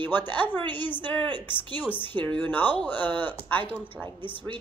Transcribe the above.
Whatever is their excuse here, you know, I don't like this reading.